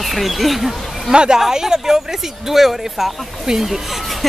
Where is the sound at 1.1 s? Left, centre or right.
Right.